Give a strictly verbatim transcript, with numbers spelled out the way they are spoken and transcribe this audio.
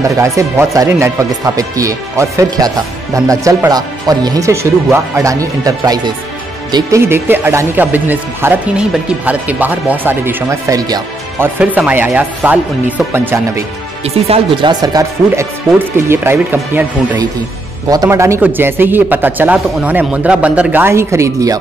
बंदरगाह से बहुत सारे नेटवर्क स्थापित किए और फिर क्या था, धंधा चल पड़ा और यहीं से शुरू हुआ अडानी इंटरप्राइजेस। देखते ही देखते अडानी का बिजनेस भारत ही नहीं बल्कि भारत के बाहर बहुत सारे देशों में फैल गया। और फिर समय आया साल उन्नीस सौ पंचानवे। इसी साल गुजरात सरकार फूड एक्सपोर्ट्स के लिए प्राइवेट कंपनियां ढूंढ रही थी। गौतम अडानी को जैसे ही ये पता चला तो उन्होंने मुंद्रा बंदरगाह ही खरीद लिया।